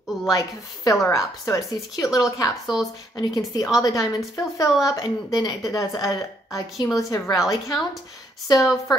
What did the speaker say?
like FillerUp. So it's these cute little capsules, and you can see all the diamonds fill up, and then it does a cumulative rally count. So for